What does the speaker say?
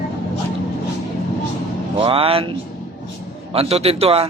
1, 1, 2, 10 to ah.